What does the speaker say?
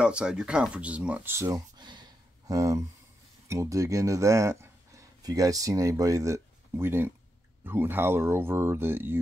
Outside your conference as much. So we'll dig into that. If you guys seen anybody that we didn't hoot and holler over that you